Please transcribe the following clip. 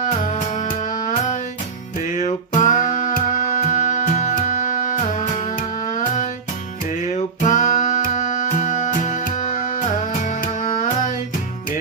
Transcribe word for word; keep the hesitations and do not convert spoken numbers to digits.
Meu pai, meu pai.